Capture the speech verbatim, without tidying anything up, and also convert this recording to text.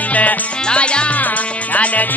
लाया लाल।